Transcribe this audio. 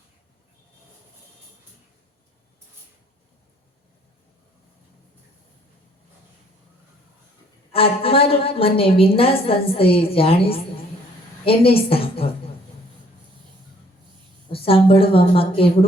આત્મારૂપ મને વિના સંશયે જાણીશ, એને સાંભળ. સાંભળવામાં કેવડું.